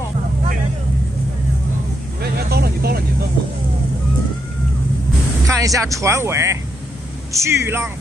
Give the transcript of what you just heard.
别糟了你，糟了你。看一下船尾，巨浪。